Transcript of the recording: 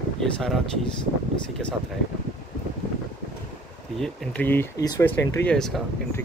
ये सारा चीज़ इसी के साथ रहेगा। तो ये entry east west entry है इसका। एंट्री।